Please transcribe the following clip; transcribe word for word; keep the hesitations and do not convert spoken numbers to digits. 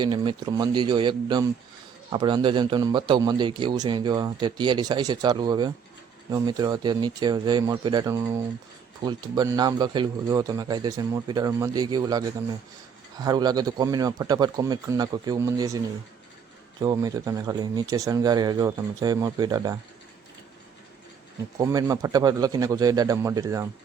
ને મિત્રો, મંદિર જો એકદમ આપણે અંદર જઈને તમને બતાવું મંદિર કેવું છે. જો તે તૈયારી થાય છે ચાલુ હવે. જો મિત્રો, અત્યારે નીચે જય મોરપી દાદાનું ફૂલ બંધ નામ લખેલું. જો તમે કાયદેસર મોરપી દાદાનું મંદિર કેવું લાગે તમને? સારું લાગે તો કોમેન્ટમાં ફટાફટ કોમેન્ટ કરી નાખો કેવું મંદિર છે નહીં. જો મિત્રો, તમે ખાલી નીચે શણગારે જો તમે જય મોરપી દાદા, કોમેન્ટમાં ફટાફટ લખી નાખો જય દાદા મંદિર જામ.